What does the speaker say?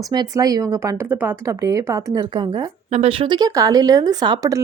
ஹவுஸ்மேட்ஸ்லாம் இவங்க பண்ணுறதை பார்த்துட்டு அப்படியே பார்த்துன்னு இருக்காங்க. நம்ம ஸ்ருதிகா காலையிலேருந்து சாப்பிடல.